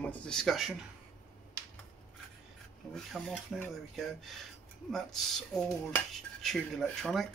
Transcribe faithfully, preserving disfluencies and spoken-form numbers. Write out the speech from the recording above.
With the discussion. Will we come off now? There we go. That's all tuned electronics.